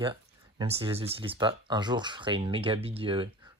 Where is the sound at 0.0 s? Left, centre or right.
Centre.